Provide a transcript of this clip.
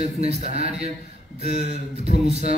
Nesta área de promoção.